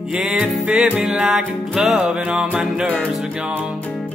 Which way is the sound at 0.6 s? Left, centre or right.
Right.